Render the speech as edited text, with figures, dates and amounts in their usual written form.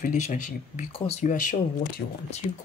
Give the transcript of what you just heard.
Relationship because you are sure of what you want. You.